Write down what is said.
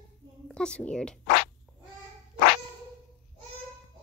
That's weird.